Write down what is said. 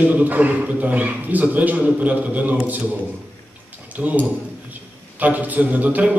Додаткових питань і затвердження порядку денного в цілому. Тому, так як це не дотримано,